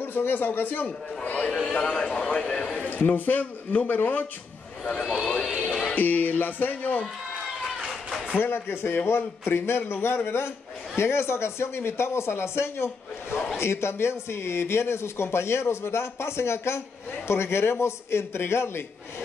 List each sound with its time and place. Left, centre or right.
0.0 s a man's voice: left
1.2 s speech: left
1.7 s a man's voice: centre
3.2 s speech: left
4.8 s speech: left
5.5 s music: centre
5.9 s speech: left
7.9 s a sound: centre
8.4 s a man's voice: left